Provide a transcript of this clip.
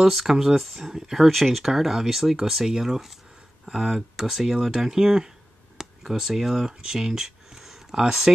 Comes with her change card, obviously. Gosei Yellow. Gosei Yellow down here. Gosei Yellow, change.